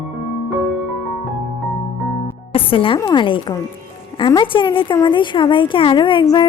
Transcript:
আসসালামু আলাইকুম। আমার চ্যানেলে তোমাদের সবাইকে আরও একবার।